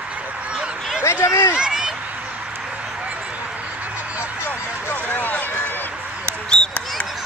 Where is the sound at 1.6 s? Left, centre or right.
Centre.